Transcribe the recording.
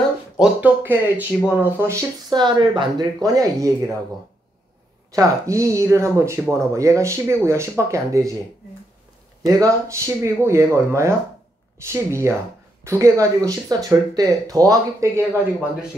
어떻게 집어넣어서 14를 만들 거냐 이 얘기라고. 자, 이 2를 한번 집어넣어봐. 얘가 10이고 얘가 10밖에 안 되지. 네. 얘가 10이고 얘가 얼마야? 12야. 두 개 가지고 14 절대 더하기 빼기 해가지고 만들 수